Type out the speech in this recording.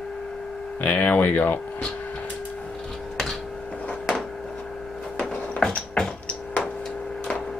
There we go.